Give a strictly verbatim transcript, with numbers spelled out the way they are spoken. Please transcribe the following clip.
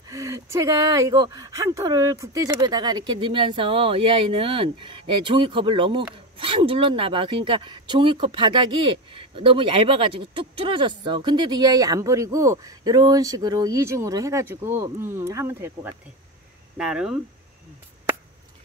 제가 이거 항토를 국대접에다가 이렇게 넣으면서 이 아이는 예, 종이컵을 너무 확 눌렀나 봐. 그러니까 종이컵 바닥이 너무 얇아가지고 뚝 뚫어졌어. 근데도 이 아이 안 버리고 이런 식으로 이중으로 해가지고 음, 하면 될 것 같아. 나름.